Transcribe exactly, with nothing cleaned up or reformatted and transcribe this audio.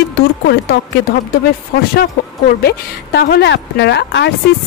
দূর করে ত্বককে ধবধবে ফর্সা করবে, তাহলে আপনারা আরসিসি।